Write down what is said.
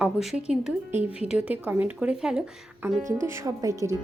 অবশ্যই কিন্তু এই ভিডিওতে কমেন্ট করে ফেলো, আমি কিন্তু সবাইকে।